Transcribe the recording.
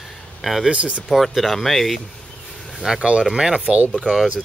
Now this is the part that I made, and I call it a manifold because